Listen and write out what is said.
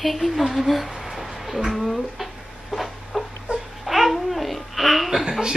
Hey, Mama. Oh. All right.